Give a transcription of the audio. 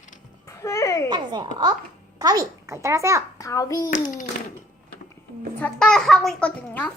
풀. 따라하세요. 가위. 가위 따라하세요. 가위. 저 따라 하고 있거든요.